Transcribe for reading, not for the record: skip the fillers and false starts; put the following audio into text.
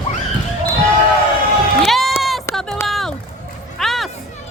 Jest! To był out! As!